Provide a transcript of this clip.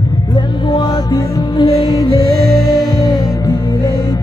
Lenrual tin hei le.